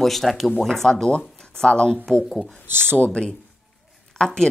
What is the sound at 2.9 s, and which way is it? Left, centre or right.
Speech, left.